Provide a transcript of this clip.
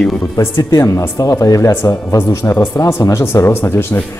Постепенно стало появляться воздушное пространство, начался рост отечных.